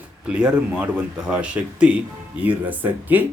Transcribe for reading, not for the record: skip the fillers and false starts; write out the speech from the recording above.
Clear ಮಾಡುವಂತಹ ಶಕ್ತಿ ಈ ರಸಕ್ಕೆ.